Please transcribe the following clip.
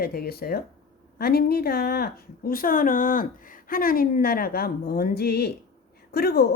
되겠어요? 아닙니다. 우선은 하나님 나라가 뭔지, 그리고